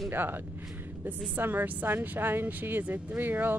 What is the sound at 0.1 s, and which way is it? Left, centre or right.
A woman's voice, right.